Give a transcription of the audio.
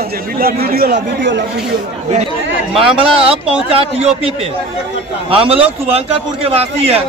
मामला अब पहुंचा टीओपी पे। हम लोग शुभंकरपुर के वासी है।